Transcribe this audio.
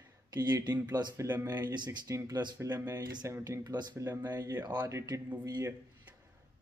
कि ये 18+ फिल्म है, ये 16+ फिल्म है, ये 17+ फिल्म है, ये R-rated movie है।